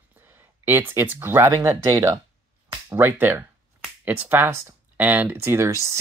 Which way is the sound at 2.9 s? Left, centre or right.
Right.